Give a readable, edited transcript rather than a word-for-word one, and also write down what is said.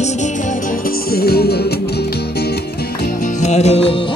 기다려주세요. 하루.